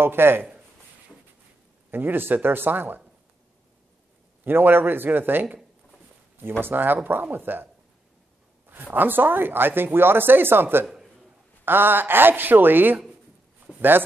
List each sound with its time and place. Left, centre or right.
0.0 s speech: right
1.9 s speech: right
4.5 s speech: right
6.6 s speech: right
8.6 s speech: right